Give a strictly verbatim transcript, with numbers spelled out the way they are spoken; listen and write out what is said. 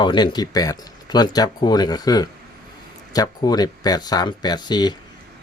เน้นที่แปดส่วนจับคู่นี่ก็คือ จับคู่นี่แปดสามแปดสี่